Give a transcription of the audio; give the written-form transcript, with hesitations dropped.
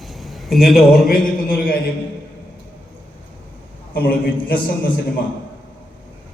ഇന്നെന്റെ ഓർമ്മയിൽ നിൽക്കുന്ന ഒരു കാര്യം, നമ്മൾ വിറ്റ്നസ് എന്ന സിനിമ.